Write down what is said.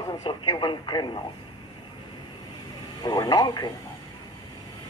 Thousands of Cuban criminals. They were known criminals.